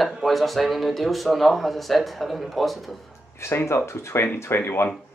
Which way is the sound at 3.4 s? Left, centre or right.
Left.